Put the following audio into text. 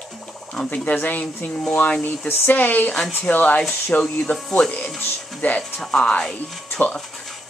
I don't think there's anything more I need to say until I show you the footage that I took.